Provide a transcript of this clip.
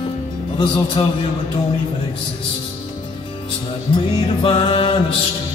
Others will tell you it don't even exist. It's not made of iron or steel.